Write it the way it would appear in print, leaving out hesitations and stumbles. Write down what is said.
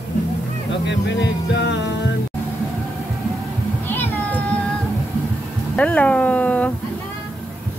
Okay, finish, done. Hello. Hello.